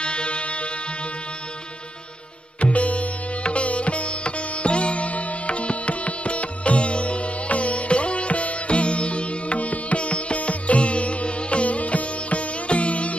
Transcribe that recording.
(no speech)